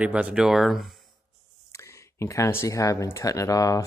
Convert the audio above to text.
By the door, you can kind of see how I've been cutting it off.